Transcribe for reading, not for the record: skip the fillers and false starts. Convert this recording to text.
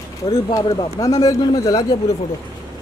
अरे बाप रे बाप, मैम मैम एक मिनट में जला दिया पूरे फोटो।